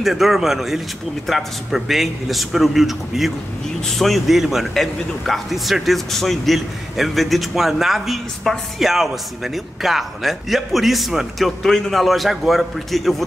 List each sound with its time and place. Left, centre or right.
0.0 s a man's voice: centre